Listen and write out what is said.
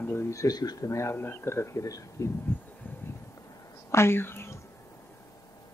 Cuando dices "si usted me habla", ¿te refieres a quién? A Dios.